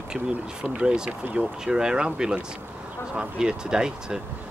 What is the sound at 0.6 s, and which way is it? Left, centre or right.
Speech, centre.